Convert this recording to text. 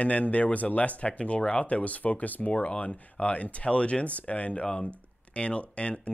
And then there was a less technical route that was focused more on intelligence and